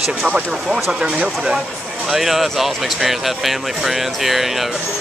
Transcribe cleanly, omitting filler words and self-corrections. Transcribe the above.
Talk about your performance out there on the hill today. You know, that's an awesome experience. Had family, friends here. You know,